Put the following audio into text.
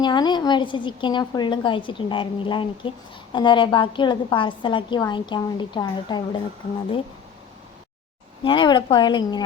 ഞാൻ മേടിച്ച ചിക്കൻ ഞാൻ ഫുള്ളും കഴിച്ചിട്ടുണ്ടായിരുന്നില്ല. എനിക്ക് എന്താ പറയുക, ബാക്കിയുള്ളത് പാർസലാക്കി വാങ്ങിക്കാൻ വേണ്ടിയിട്ടാണ് കേട്ടോ ഇവിടെ നിൽക്കുന്നത്. ഞാൻ എവിടെ പോയാലും ഇങ്ങനെ.